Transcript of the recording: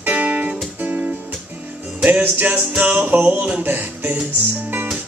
There's just no holding back this.